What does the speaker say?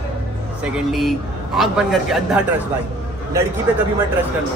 Secondly आंख बंद करके अंधा ट्रस्ट भाई, लड़की पे कभी मत ट्रस्ट करना।